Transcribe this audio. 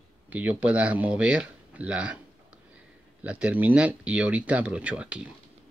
Que yo pueda mover la terminal. Y ahorita abrocho aquí.